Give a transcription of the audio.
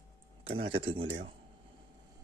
ก็น่าจะถึงอยู่แล้ว